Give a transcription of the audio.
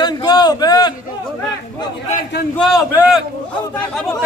Go back! Can go back!